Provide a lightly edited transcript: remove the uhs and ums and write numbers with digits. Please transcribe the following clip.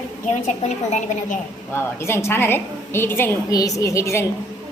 घेऊन षटकोनी फुलदाणी बनवली आहे. वा वा, डिझाईन छान आहे रे. ही डिझाईन.